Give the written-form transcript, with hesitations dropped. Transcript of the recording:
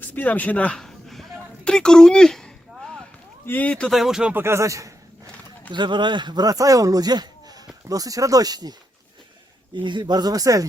Wspinam się na Tri Koruny i tutaj muszę wam pokazać, że wracają ludzie dosyć radośni i bardzo weseli.